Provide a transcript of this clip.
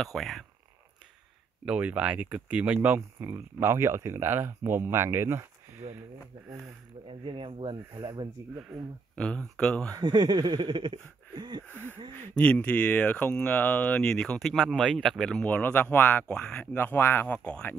Khỏe. Đồi vải thì cực kỳ mênh mông, báo hiệu thì cũng đã mùa màng đến rồi. Vườn em riêng em vườn thể loại vườn gì cũng được um. Ừ, cơ. Nhìn thì không thích mắt mấy, đặc biệt là mùa nó ra hoa quả, ra hoa cỏ.